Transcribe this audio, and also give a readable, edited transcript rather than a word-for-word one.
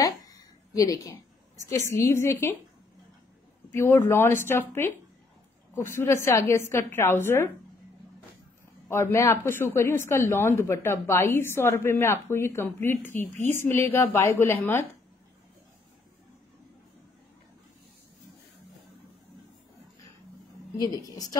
ये देखें इसके स्लीव्स देखें, pure lawn stuff पे खूबसूरत से आगे इसका ट्राउजर, और मैं आपको शो कर रही हूँ इसका लॉन दुपट्टा। 2200 रुपए में आपको ये कंप्लीट 3 पीस मिलेगा बाय गुल अहमद। ये देखिए।